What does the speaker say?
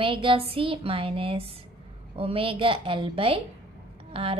Omega C minus omega L by R.